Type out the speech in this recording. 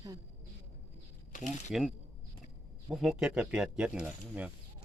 ผมเห็นบ่67กับ87นี่แหละแม่